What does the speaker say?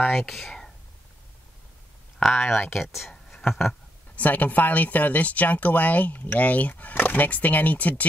I like it. So I can finally throw this junk away. Yay. Next thing I need to do.